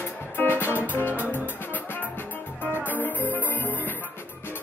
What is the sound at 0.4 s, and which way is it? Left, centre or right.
Music, left.